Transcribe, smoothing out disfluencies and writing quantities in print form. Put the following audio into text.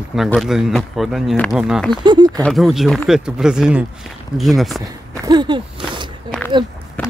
Na Gordanino hodanje, ona kada uđe u petu brzinu, gina se.